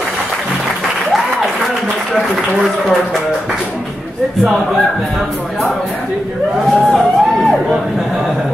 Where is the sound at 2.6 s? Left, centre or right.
Centre.